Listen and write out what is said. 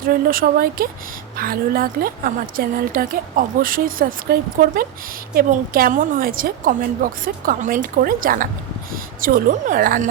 রইল সবাইকে। ভালো লাগলে আমার চ্যানেলটাকে অবশ্যই সাবস্ক্রাইব করবেন এবং কেমন হয়েছে কমেন্ট বক্সে কমেন্ট করে জানাবেন। চলুন রান্না।